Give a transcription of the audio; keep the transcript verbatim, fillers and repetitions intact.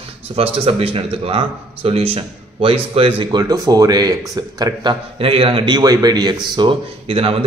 So first subdivision எடுத்துக்கலாம். Solution y square is equal to four a x, கரெக்டாக? என்ன கேட்குறாங்க? Dy by dx. So இதை நான் வந்து.